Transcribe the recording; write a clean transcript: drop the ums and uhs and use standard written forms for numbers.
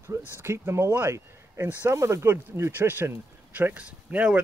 keep them away. And some of the good nutrition tricks, now we're